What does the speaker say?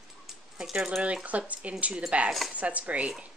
Like they're literally clipped into the bag, so that's great.